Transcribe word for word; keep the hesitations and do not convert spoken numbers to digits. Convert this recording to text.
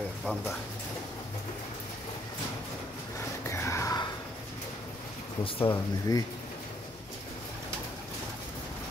Банда. Така. Какво става, не ви?